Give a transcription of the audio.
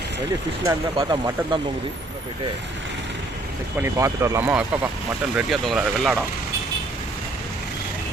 வெளியே ஃபிஷ் லேண்டில் பார்த்தா மட்டன் தான் தொங்குது. உள்ள போயிட்டு செக் பண்ணி பார்த்துட்டு வரலாமா? அப்பாப்பா, மட்டன் ரெடியாக தொங்குறாரு வெள்ளாடம்.